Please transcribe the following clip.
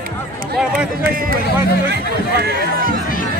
Bora, bora, tem 2,50, bora, tem 2,50, vai.